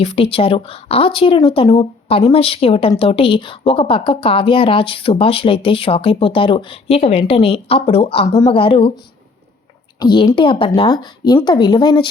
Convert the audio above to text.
Gift ఇచ్చారు. ఆ చీరను తను పని మనిషికి ఇవ్వటంతో ఒక పక్క కావ్య, రాజ్, సుభాష్లు అయితే షాక్ అయిపోతారు. ఇక వెంటనే అప్పుడు అమ్మమ్మ గారు, ఏంటి అపర్ణ, ఇంత విలువైన